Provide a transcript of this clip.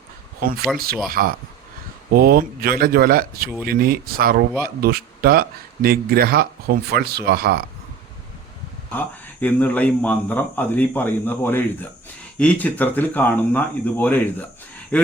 ഹും ഫൽ സ്വാഹ. ഓം ജ്വല ജ്വല ശൂലിനി സർവ ദുഷ്ട നിഗ്രഹ ഹും ഫൽ സ്വാഹ എന്നുള്ള ഈ മന്ത്രം അതിൽ ഈ പറയുന്ന പോലെ എഴുതുക. ഈ ചിത്രത്തിൽ കാണുന്ന ഇതുപോലെ എഴുതുക.